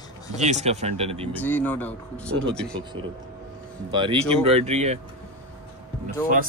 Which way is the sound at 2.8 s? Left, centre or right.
Centre.